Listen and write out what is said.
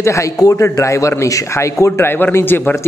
તે હાઈકોર્ટ ડ્રાઈવરની છે. હાઈકોર્ટ ડ્રાઈવરની જે ભરતી.